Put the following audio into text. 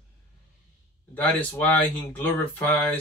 That is why he glorifies